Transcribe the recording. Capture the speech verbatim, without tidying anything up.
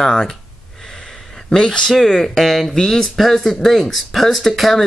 Make sure and these posted links, post a comment.